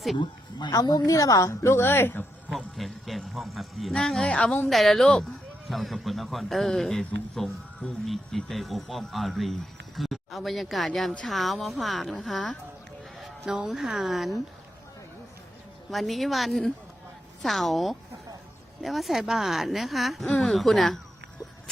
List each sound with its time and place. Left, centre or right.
0.7 s a woman's voice: left
1.6 s speech: left
2.5 s a woman's voice: centre
4.7 s a woman's voice: centre
13.1 s music: centre
13.6 s speech: centre
15.9 s speech: centre